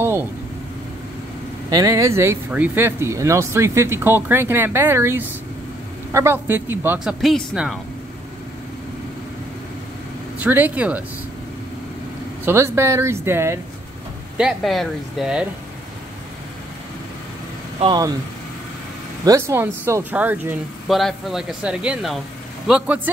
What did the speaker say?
Cold. And it is a 350. And those 350 cold cranking amp batteries are about 50 bucks a piece now. It's ridiculous. So this battery's dead. That battery's dead. This one's still charging, but like I said again though, look what's